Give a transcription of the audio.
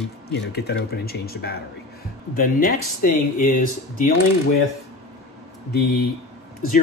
You know, get that open and change the battery. The next thing is dealing with the